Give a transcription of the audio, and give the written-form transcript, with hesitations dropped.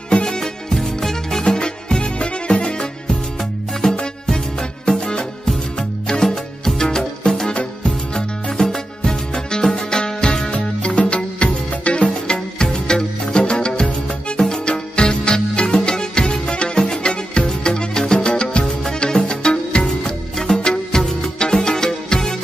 (no speech)